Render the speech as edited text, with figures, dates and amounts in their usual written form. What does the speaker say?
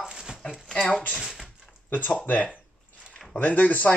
And out the top there. I'll then do the same.